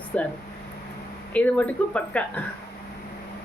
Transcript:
వస్తారు. ఇది మటుకు పక్క.